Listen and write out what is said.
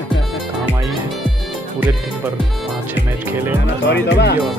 काम आई है। पूरे दिन भर 5-6 मैच खेले।